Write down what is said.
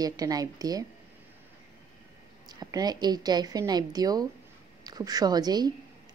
একটা নাইফ দিয়ে। আপনারা এই টাইপের নাইফ দিয়েও খুব সহজেই।